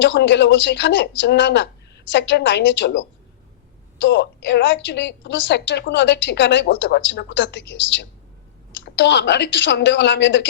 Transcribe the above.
যখন গেল বলছে এখানে? না না, সেক্টর 9-এ চলো। তো এরা অ্যাকচুয়ালি কোনো সেক্টর, কোনো ওদের ঠিকানাই বলতে পারছে না কোথা থেকে এসছে। তো আমার একটু সন্দেহ হলো, আমি এদেরকে।